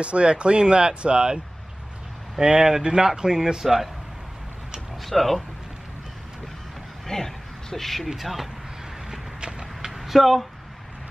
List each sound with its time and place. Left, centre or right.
0.0 s speech: right
2.4 s speech: right
5.0 s speech: centre
7.1 s speech: centre
8.1 s speech: centre
9.9 s speech: centre